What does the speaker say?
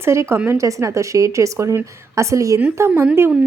Comment చేసి నాతో share చేసుకోండి. అసలు ఎంతమంది ఉన్నారు.